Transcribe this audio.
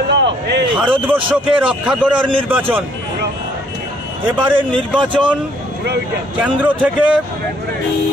ভারতবর্ষকে রক্ষা করার নির্বাচন। এবারের নির্বাচন কেন্দ্র থেকে।